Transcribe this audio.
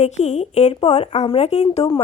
দেখি এরপর আমরা কিন্তু।